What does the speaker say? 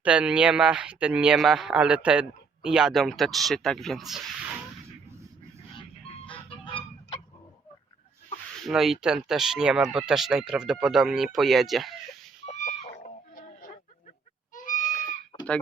Ten nie ma, ten nie ma, ale te jadą te trzy, tak więc. No i ten też nie ma, bo też najprawdopodobniej pojedzie. Tak.